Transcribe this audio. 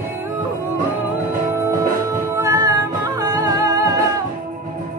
You are my hope.